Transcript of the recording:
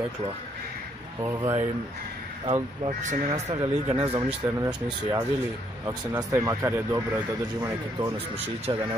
Teklo. Ali ako se ne nastavlja liga, ne znam ništa jer nam još nisu javili. Ako se nastavi, makar je dobro da držimo neki tonus mišića, da ne